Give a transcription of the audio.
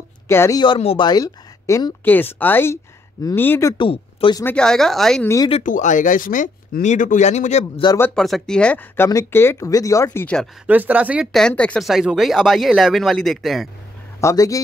Carry your mobile in case I need to, तो इसमें क्या आएगा, I need to आएगा इसमें, नीड टू यानी मुझे ज़रूरत पड़ सकती है communicate with your teacher. तो इस तरह से ये 10th exercise हो गई। अब आइए 11 वाली देखते हैं। अब देखिए।